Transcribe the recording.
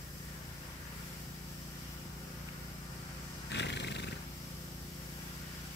(no speech)